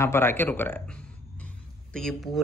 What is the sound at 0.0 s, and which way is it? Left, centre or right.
A man's voice, centre.